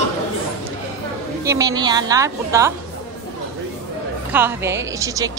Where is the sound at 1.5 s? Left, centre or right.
Centre.